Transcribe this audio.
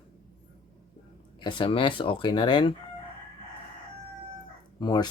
SMS, okay na rin. More.